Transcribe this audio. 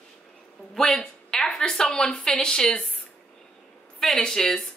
After someone finishes.